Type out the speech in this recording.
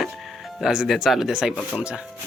असू द्या, चालू द्या स्वयंपाक तुमचा.